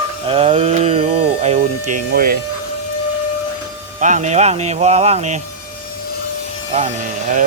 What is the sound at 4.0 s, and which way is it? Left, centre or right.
Speech, right.